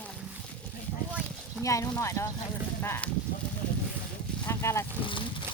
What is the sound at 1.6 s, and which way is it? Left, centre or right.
Speech, left.